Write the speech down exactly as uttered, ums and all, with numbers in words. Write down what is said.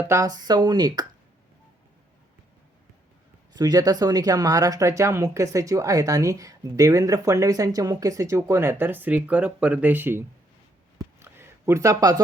सौनिक. सुजाता सौनिक ह्या महाराष्ट्राच्या मुख्य सचिव आहेत आणि देवेंद्र फडणवीस यांचे मुख्य सचिव कोण आहेत? तर श्रीकर परदेशी. पुढचा पाचवा.